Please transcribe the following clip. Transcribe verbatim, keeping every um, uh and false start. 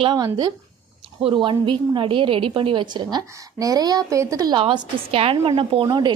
வந்து ஒரு one week முன்னாடியே ரெடி பண்ணி வச்சுருங்க. நிறையா பேர்த்துக்கு லாஸ்ட்டு ஸ்கேன் பண்ண போனோம்.